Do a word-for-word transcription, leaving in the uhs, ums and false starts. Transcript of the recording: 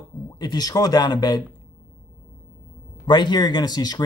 If you scroll down a bit, right here you're gonna see screen.